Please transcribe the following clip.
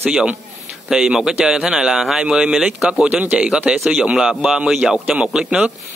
Sử dụng. Thì một cái chai thế này là 20 ml, các cô chú anh chị có thể sử dụng là 30 giọt cho 1 lít nước.